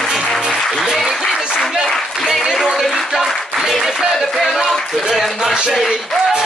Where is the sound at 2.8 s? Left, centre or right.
Centre.